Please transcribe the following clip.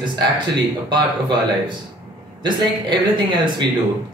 Is actually a part of our lives. Just like everything else we do.